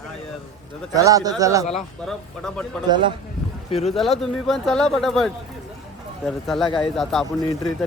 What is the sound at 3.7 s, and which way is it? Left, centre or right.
Speech, centre.